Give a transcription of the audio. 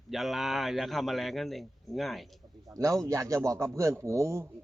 ยาลายาฆ่าแมลงนั่นเองง่าย แล้วอยากจะบอกกับเพื่อนฝูง